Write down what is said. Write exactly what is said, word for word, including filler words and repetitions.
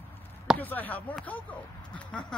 Because I have more cocoa.